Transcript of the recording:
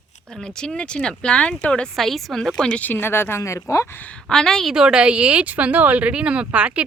பாருங்கள், சின்ன சின்ன பிளான்ட்டோட சைஸ் வந்து கொஞ்சம் சின்னதாக தாங்க இருக்கும். ஆனால் இதோட ஏஜ் வந்து ஆல்ரெடி நம்ம பேக்கெட்.